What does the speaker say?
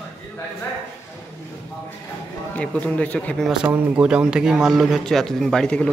এই প্রথম দেখছো খেপিমা সাউন্ড গোডাউন থেকেই মাল লোড হচ্ছে, এতদিন বাড়ি থেকে।